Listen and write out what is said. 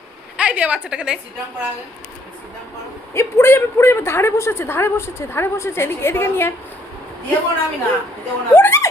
এই দিয়ে বাচ্চাটাকে দে। Sit down করো আগে, সিট ডাউন করো। এ পড়ে যাবে, পড়ে যাবে, ধারে বসেছে, ধারে বসেছে, ধারে বসেছে, এদিকে এদিকে নিয়ে আয়। দেবো না আমি, না দেবো না। পড়ে যাবে।